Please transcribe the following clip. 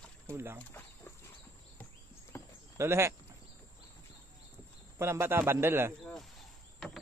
Ulang. Lalu, hek. Apa nampak tak bandel lah?